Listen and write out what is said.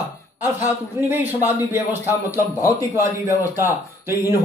अर्थात उपनिवेशवादी व्यवस्था मतलब भौतिकवादी व्यवस्था। तो।